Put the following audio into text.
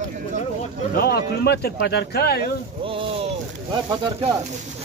Но, аккумулятор подарка, ё? Да, подарка.